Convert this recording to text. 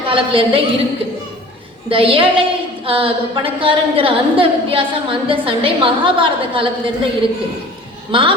காலத்துல இருந்தே இருக்கு. இந்த ஏழை பணக்காரங்கிற அந்த வித்தியாசம், அந்த சண்டை மகாபாரத காலத்துல இருந்தே இருக்கு.